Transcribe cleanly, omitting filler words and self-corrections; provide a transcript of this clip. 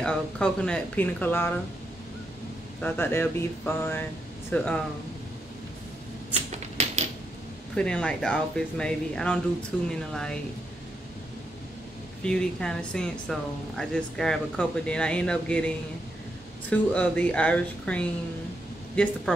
A coconut pina colada. So I thought that would be fun to put in like the office maybe. I don't do too many like fruity kind of scents, so I just grab a couple. Then I end up getting two of the Irish cream, just the